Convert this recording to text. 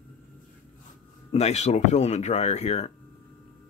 Nice little filament dryer here.